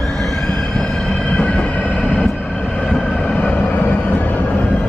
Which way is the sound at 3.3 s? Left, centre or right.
Left.